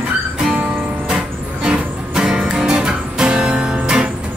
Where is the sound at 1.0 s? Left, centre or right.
Centre.